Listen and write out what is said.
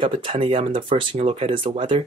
Up at 10 a.m. and the first thing you look at is the weather.